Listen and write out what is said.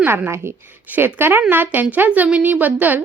होणार नाही. शेतकऱ्यांना त्यांच्या जमिनीबद्दल.